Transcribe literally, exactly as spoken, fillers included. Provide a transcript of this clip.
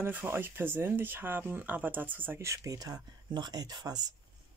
Für euch persönlich haben, aber dazu sage ich später noch etwas.